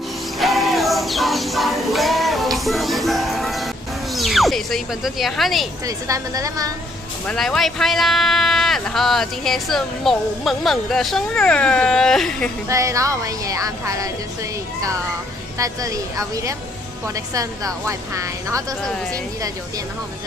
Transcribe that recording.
这里是一本正经的 Honey，这里是单门的 Lemon，我们来外拍啦。然后今天是某萌萌的生日，对，然后我们也安排了就是一个在这里啊 William Production 的外拍，然后这是5星级的酒店，然后我们。